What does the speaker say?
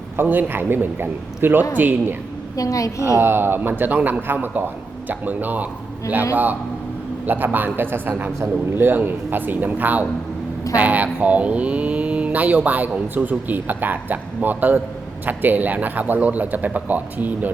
เพราะเงื่อนไขไม่เหมือนกัน คือรถจีนเนี่ย ยังไงพี่ มันจะต้องนำเข้ามาก่อนจากเมืองนอก อือฮึ แล้วก็รัฐบาลก็จะสนับสนุนเรื่องภาษีนำเข้า ค่ะ แต่ของนโยบายของซูซูกิประกาศจากมอเตอร์ชัดเจนแล้วนะครับ ว่ารถเราจะไปประกอบที่อินโด